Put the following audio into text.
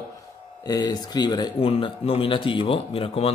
scrivere un nominativo, mi raccomando.